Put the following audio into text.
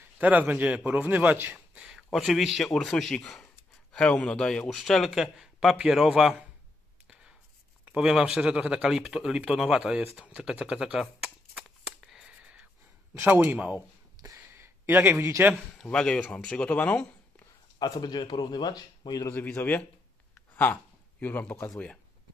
Teraz będziemy porównywać. Oczywiście Ursusik Chełmno daje uszczelkę, papierowa. Powiem wam szczerze, trochę taka liptonowata jest. Taka. Szału nie mało. I tak jak widzicie, wagę już mam przygotowaną. A co będziemy porównywać, moi drodzy widzowie? Ha, już wam pokazuję.